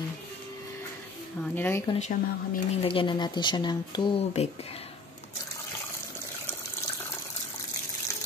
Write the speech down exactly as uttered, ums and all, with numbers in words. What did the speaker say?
Uh, nilagay ko na siya mga kamiming. Lagyan na natin siya ng tubig.